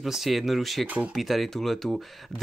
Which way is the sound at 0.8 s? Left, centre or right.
Right.